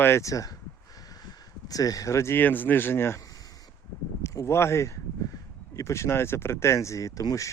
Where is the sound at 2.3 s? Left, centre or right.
Left.